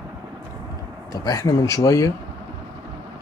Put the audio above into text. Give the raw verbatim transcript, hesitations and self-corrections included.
طب إحنا من شوية.